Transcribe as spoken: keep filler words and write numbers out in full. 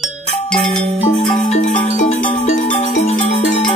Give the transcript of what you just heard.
(no speech)